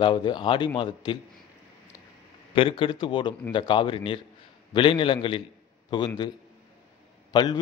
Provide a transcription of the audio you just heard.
அதாவது ஆடி மாதத்தில் பெருக்கெடுத்து ஓடும் இந்த காவிரி நீர் விளைநிலங்களில் புகுந்து பல்வேறு.